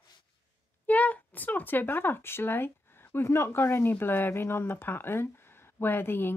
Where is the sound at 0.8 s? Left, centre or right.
Left.